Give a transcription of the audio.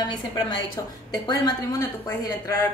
A mí siempre me ha dicho, después del matrimonio tú puedes ir a entrar al